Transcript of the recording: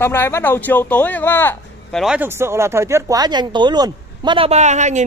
Tầm này bắt đầu chiều tối các bác ạ. Phải nói thực sự là thời tiết quá nhanh tối luôn. Mazda 3.